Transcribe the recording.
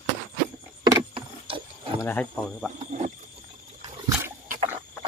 Mình đã hết rồi các bạn.